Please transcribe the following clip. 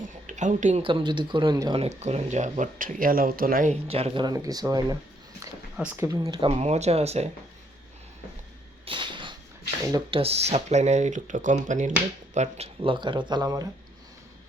Outing কাম যদি করেন যে অনেক করেন যা, বাট এলাও তো নাই, যার কারণে কিছু হয় না। হাউসকিপিংয়ের কাম মজা আছে। এই লোকটা সাপ্লাই নেয়, এই লোকটা কোম্পানির লোক, বাট লকারও তালা মারা।